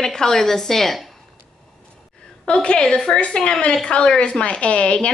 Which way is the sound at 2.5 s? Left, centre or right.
Left.